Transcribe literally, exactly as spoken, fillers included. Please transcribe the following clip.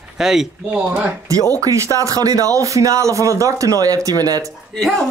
Hey, Morgen. Die Okke die staat gewoon in de halve finale van het darttoernooi, appt hij me net. Ja.